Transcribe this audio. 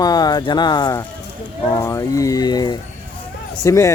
ಜನ ಈ ಸೀಮೆ.